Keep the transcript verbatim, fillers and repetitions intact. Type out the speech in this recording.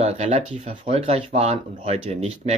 Relativ erfolgreich waren und heute nicht mehr.